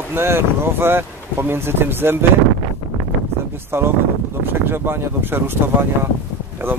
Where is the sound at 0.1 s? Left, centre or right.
Right.